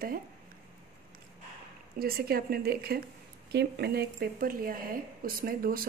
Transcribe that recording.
हैं। जैसे कि आपने देखे कि मैंने एक पेपर लिया है, उसमें दो।